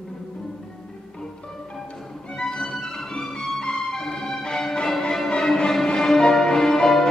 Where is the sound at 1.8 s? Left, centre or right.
Centre.